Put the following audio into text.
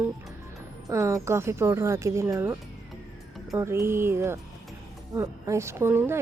Coffee powder ಹಾಕಿದ್ದೀನಿ ನಾನು. ನೋಡಿರಿ, ಈಗ 5 ಸ್ಪೂನಿಂದ.